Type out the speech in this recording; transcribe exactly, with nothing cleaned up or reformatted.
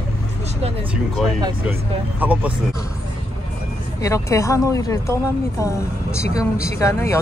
두 시간에 지금 거의 갈수 있을까요? 학원 버스. 이렇게 하노이를 떠납니다. 지금 시간은.